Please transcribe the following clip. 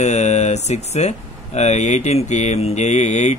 6 18 8.